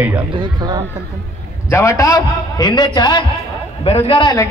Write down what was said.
जातो। जब हटाओ हिंदे चाहे बेरोजगार है।